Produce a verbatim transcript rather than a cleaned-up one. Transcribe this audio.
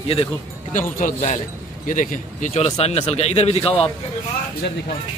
ये देखो कितने खूबसूरत बैल है। ये देखें, ये चोलिस्तानी नस्ल का। इधर भी दिखाओ आप, इधर दिखाओ।